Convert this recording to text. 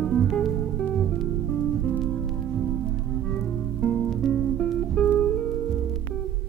(no speech)